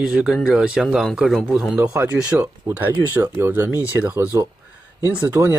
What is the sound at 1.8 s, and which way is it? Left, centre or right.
Speech, right.